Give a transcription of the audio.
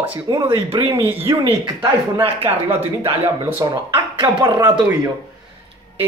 Uno dei primi Yuneec Typhoon H arrivato in Italia, me lo sono accaparrato io.